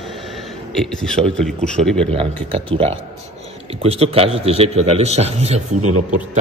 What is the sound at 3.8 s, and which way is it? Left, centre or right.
A man's voice, centre.